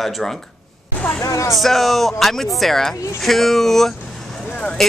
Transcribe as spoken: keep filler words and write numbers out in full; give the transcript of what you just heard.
Uh, drunk. So I'm with Sarah, who